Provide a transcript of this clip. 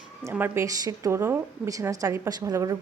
আমার বেডশিটগুলো বিছানার চারিপাশে ভালো করে।